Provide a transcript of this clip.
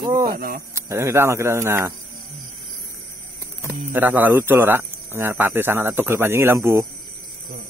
Oh. Jadi kita makan nah. Ora bakal ucul ora. Ngar pati sana tugel pancing lambu.